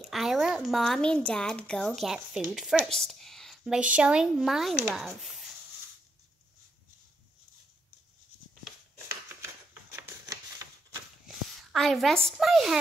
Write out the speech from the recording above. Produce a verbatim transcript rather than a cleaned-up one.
I let Mommy and Dad go get food first by showing my love. I rest my head.